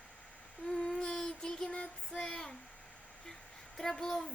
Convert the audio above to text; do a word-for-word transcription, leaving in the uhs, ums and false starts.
Ні, тільки не це. Треба було.